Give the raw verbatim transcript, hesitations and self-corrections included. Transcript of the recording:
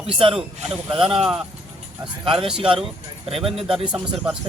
Officer అంటే ఒక ప్రధాన కార్యదర్శి గారు రెవెన్యూ ధరణి సమస్యలు పరిష్కరించారు.